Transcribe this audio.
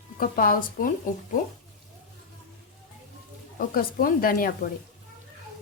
ఒక పావు స్పూన్ ఉప్పు, ఒక స్పూన్ ధనియా పొడి.